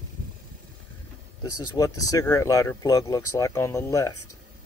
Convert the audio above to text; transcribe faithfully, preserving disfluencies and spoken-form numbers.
This is what the cigarette lighter plug looks like on the left.